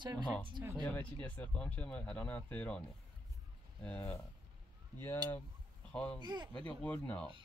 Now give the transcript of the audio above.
آها. یه وکیلی استخدام شده، من الان هم تهرانه. یه ولی قول نه.